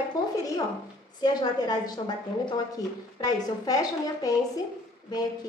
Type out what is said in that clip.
Conferir, ó, se as laterais estão batendo. Então, aqui, pra isso, eu fecho a minha pence, venho aqui.